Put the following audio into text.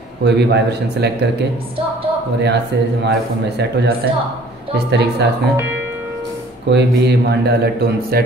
कोई भी vibration select करके, और यहाँ से हमारे फ़ोन में सेट हो जाता है। इस तरीके से इसमें कोई भी reminder alert tone set.